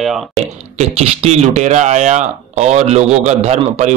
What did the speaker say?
कि चिश्ती लुटेरा आया और लोगों का धर्म।